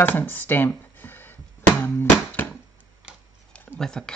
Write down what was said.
Doesn't stamp with a